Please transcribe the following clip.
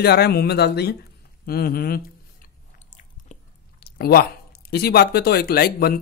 जा रहा है, मुंह में डाल दीजिए। वाह, इसी बात पे तो एक लाइक।